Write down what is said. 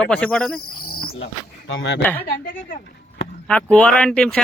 પછી પડે ને. આ કુંવારાની ટીમ છે.